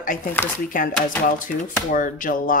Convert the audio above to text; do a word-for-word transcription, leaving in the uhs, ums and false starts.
I think this weekend as well too for July.